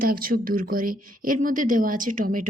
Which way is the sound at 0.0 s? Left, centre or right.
Right.